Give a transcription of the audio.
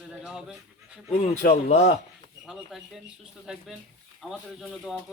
দেখা হবে। ইনশাল্লাহ। ভালো থাকবেন, সুস্থ থাকবেন, আমাদের জন্য দোয়া।